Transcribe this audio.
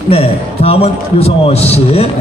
네, 다음은 유성호 씨.